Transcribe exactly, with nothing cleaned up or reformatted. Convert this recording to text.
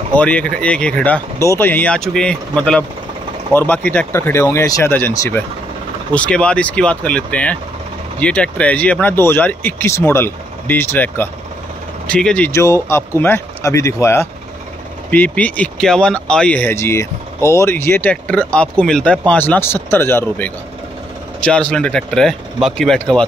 और ये एक ही खड़ा, दो तो यहीं आ चुके हैं मतलब, और बाकी ट्रैक्टर खड़े होंगे शायद एजेंसी पे। उसके बाद इसकी बात कर लेते हैं। ये ट्रैक्टर है जी अपना दो हज़ार इक्कीस मॉडल डीज ट्रैक का, ठीक है जी, जो आपको मैं अभी दिखवाया, पी पी इक्यावन आई है जी ये। और ये ट्रैक्टर आपको मिलता है पाँच लाख सत्तर हज़ार रुपये का, चार सिलेंडर ट्रैक्टर है। बाकी बैठ कर बात।